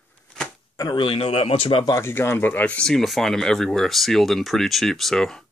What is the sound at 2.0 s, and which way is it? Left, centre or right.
Speech, left.